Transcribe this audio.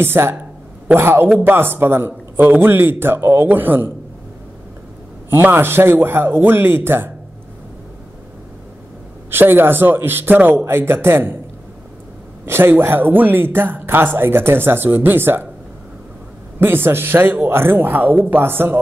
Waxaa ugu baas badan oo ugu liita oo ugu xun maa shay waxaa ugu liita shaygaasoo ishtarow ay gateen. Shay waxaa ugu liita kaas ay gateen, saas wey. Bisa shay-u, arrin waxaa ugu baasan.